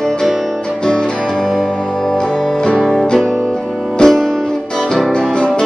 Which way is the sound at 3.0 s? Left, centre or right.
Centre.